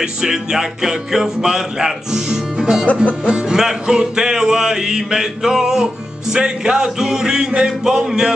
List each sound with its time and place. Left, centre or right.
0.0 s music: centre
1.9 s speech: centre
3.3 s music: right